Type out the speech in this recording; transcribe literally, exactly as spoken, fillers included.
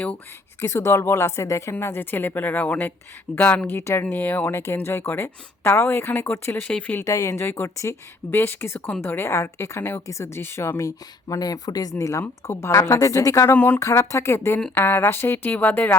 কিছু দলবল আছে, দেখেন না যে ছেলেপেলেরা অনেক গান গিটার নিয়ে অনেক এনজয় করে, তারাও এখানে করছিল, সেই ফিলটাই এনজয় করছি বেশ কিছুক্ষণ ধরে। আর এখানেও কিছু দৃশ্য আমি মানে ফুটেজ নিলাম, খুব ভালো। আপনাদের যদি কারো মন খারাপ থাকে দেন রাজশাহী টি বাদে।